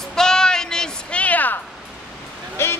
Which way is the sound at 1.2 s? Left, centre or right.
Left.